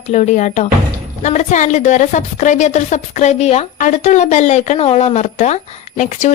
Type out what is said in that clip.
Upload ചെയ്യാം കേട്ടോ. നമ്മുടെ ചാനൽ ഇതുവരെ സബ്സ്ക്രൈബ് ചെയ്യാത്തവർ സബ്സ്ക്രൈബ് ചെയ്യുക, അടുത്തുള്ള bell icon all അമർത്തുക. നെക്സ്റ്റ്.